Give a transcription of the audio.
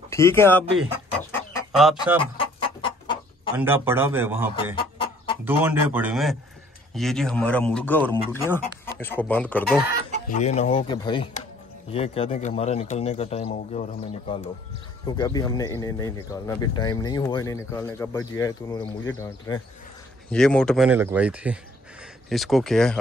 ठीक है, आप भी, आप सब। अंडा पड़ा हुआ है वहाँ पे, 2 अंडे पड़े हुए हैं। ये जी हमारा मुर्गा और मुर्गियाँ, इसको बंद कर दो, ये ना हो कि भाई ये कह दें कि हमारा निकलने का टाइम हो गया और हमें निकालो, क्योंकि अभी हमने इन्हें नहीं निकालना, अभी टाइम नहीं हुआ इन्हें निकालने का। अब्बा जी आए तो उन्होंने मुझे डांट रहे हैं। ये मोटर मैंने लगवाई थी, इसको क्या है।